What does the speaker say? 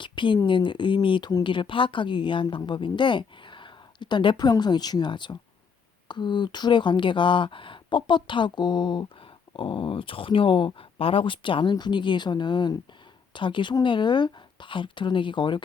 깊이 있는 의미, 동기를 파악하기 위한 방법인데 일단 레포 형성이 중요하죠. 그 둘의 관계가 뻣뻣하고 전혀 말하고 싶지 않은 분위기에서는 자기 속내를 다 이렇게 드러내기가 어렵기.